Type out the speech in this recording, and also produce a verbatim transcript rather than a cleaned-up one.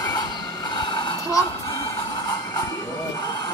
(no speech)